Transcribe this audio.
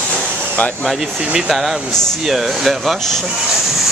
Ouais, mais aller filmer tout à l'heure aussi le Roche.